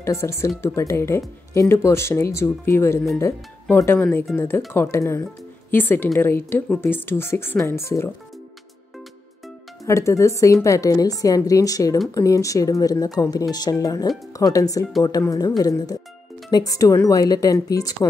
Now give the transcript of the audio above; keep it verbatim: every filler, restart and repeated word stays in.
Tussar silk ദുപ്പട്ടയുടെ end പോർഷനിൽ jute we've വരുന്നുണ്ട്. ബോട്ടം വന്നേക്കുന്നത് കോട്ടൺ ആണ്. ഈ സെറ്റിന്റെ rate rupees two six nine zero. അടുത്തത് സെയിം പാറ്റേണിൽ സിയാൻ ഗ്രീൻ ഷെയ്ഡും ഒണിയൻ ഷെയ്ഡും വരുന്ന കോമ്പിനേഷനിലാണ്. കോട്ടൺ സിൽക്ക് ബോട്ടമാണ് വരുന്നത്. Next one violet and peach.